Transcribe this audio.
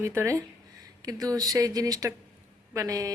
ভিতরে, কিন্তু সেই জিনিসটা মানে।